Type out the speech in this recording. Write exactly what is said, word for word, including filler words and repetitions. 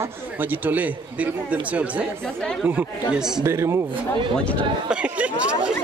Wajitolee. They remove themselves, eh? Yes. They remove. Wajitolee.